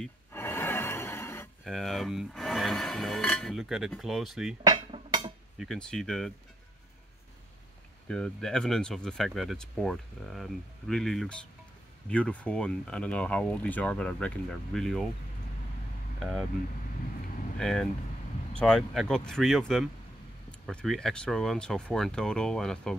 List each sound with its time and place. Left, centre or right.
0.0 s a sound: centre
1.6 s speech: centre
4.6 s dishes: centre
5.6 s speech: centre
8.1 s speech: centre
16.2 s speech: centre
17.6 s speech: centre